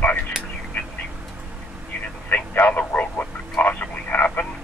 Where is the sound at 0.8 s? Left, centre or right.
Left.